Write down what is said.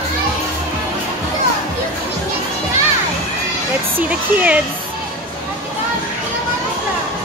Let's see the kids.